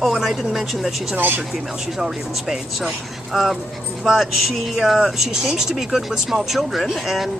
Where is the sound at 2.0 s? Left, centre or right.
Centre.